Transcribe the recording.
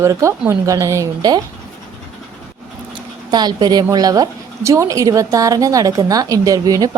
മുൻഗണനയുണ്ട്. താല്പര്യമുള്ളവർ ജൂൺ 26-ന് നടക്കുന്ന ഇന്റർവ്യൂവിന്.